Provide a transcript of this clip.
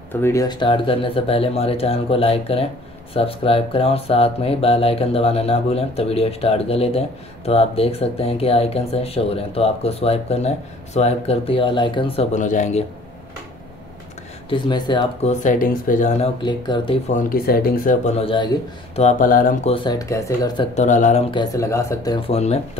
तो video start करने से पहले हमारे चैनल को लाइक करें, सब्सक्राइब करें और साथ में ही बेल आइकन दबाना ना भूलें। तो वीडियो स्टार्ट कर लेते हैं। तो आप देख सकते हैं कि आइकन से शो हो रहे हैं, तो आपको स्वाइप करना है। स्वाइप करते ही all icon open हो जाएंगे, जिसमें से आपको सेटिंग्स पे जाना और क्लिक करते ही फ़ोन की सेटिंग्स ओपन हो जाएगी। तो आप अलार्म को सेट कैसे कर सकते हैं और अलार्म कैसे लगा सकते हैं फ़ोन में।